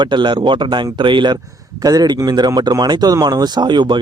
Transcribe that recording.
Tiller, water tank, trailer, கதிரடிக்கும் இயந்திரம் மற்றும் அனைத்து விதமான விவசாய.